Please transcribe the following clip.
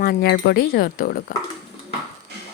മഞ്ഞൾപ്പൊടി ചേർത്ത് കൊടുക്കാം.